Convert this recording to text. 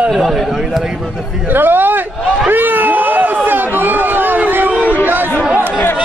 ¡Míralo!